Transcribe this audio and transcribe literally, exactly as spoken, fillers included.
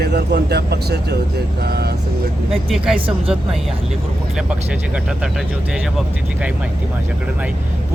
हल्लेखोर कोणत्या पक्षाचे होते का संघटने? नाही, ते काही समजत नाही. हल्लेखोर कुठल्या पक्षाचे, गटातटाचे होते, याच्या बाबतीतली काही माहिती माझ्याकडे नाही.